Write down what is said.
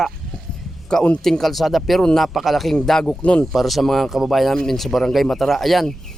Kaunting kalsada pero napakalaking dagok nun para sa mga kababayan namin sa Barangay Matara. Ayan.